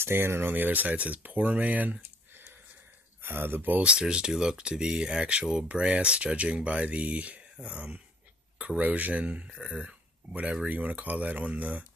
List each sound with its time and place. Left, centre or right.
0.0 s speech: right
2.0 s a sound: right
3.2 s speech: right
3.8 s speech: centre